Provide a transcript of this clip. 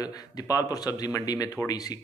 दीपालपुर सब्ज़ी मंडी में थोड़ी सी।